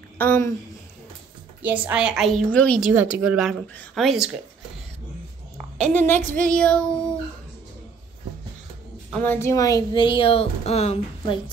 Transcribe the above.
Yes, I really do have to go to the bathroom. I made this quick. In the next video, I'm gonna do my video, like.